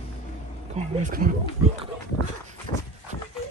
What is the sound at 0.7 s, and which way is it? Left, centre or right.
Speech, centre.